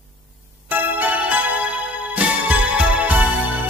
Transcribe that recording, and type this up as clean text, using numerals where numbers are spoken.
(no speech)